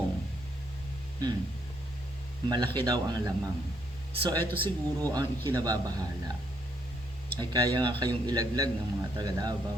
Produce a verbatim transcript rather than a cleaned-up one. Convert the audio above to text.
Hmm. Malaki daw ang lamang. So, eto siguro ang ikinababahala. Ay kaya nga kayong ilaglag ng mga taga Davao.